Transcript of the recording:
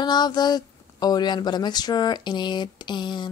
Turn off the Oreo and butter mixture in it and.